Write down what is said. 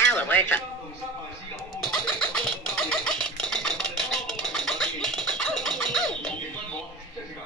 Hour word from.